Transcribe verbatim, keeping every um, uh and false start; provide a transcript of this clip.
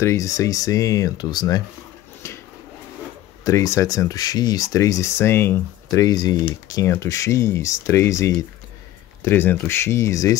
três mil e seiscentos, né? três mil e setecentos X, três mil e cem, três mil e quinhentos X, três mil e trezentos X.